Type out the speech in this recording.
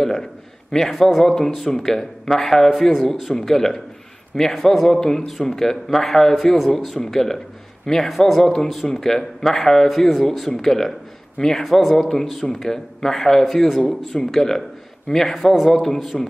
Mihfazatun sumka, mahafizu sumkalar. Mihfazatun sumka, mahafizu sumkalar. Mihfazatun sumka, mahafizu sumkalar. Mihfazatun sumka, mahafizu sumkalar. Mihfazatun sumka.